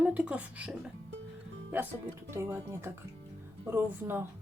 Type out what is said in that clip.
Tylko suszymy. Ja sobie tutaj ładnie tak równo.